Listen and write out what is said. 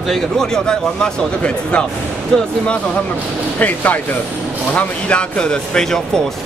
这个，如果你有在玩 Muscle 就可以知道，这个是 Muscle 他们佩戴的哦，他们伊拉克的 Special Force。